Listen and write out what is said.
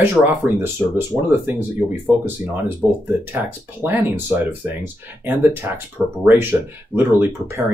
As you're offering this service, one of the things that you'll be focusing on is both the tax planning side of things and the tax preparation, literally preparing.